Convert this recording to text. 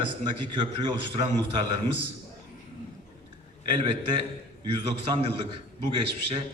Arasındaki köprüyü oluşturan muhtarlarımız elbette 190 yıllık bu geçmişe.